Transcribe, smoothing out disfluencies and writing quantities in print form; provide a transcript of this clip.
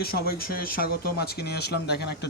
সবাইকে স্বাগতম। আজকে নিয়ে আসলাম দেখেন একটা।